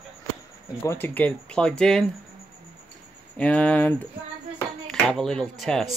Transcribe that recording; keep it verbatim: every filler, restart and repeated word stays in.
I'm going to get it plugged in and have a little test.